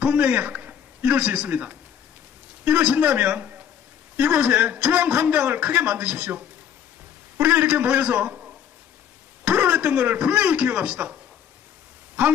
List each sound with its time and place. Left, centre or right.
0.0 s a man's voice: right